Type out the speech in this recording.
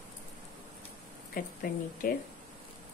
Cut பண்ணிவிட்டு.